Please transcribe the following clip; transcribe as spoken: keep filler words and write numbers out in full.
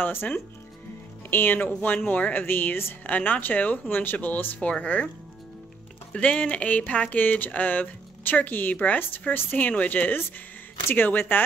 Allison. And one more of these uh, nacho Lunchables for her. Then a package of turkey breast for sandwiches to go with that.